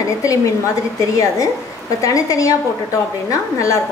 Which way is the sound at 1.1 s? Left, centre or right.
Left.